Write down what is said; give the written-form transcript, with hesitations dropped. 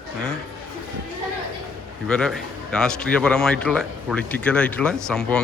ഇവരെ രാഷ്ട്രീയപരമായിട്ടുള്ള പൊളിറ്റിക്കലായിട്ടുള്ള സംഭവം.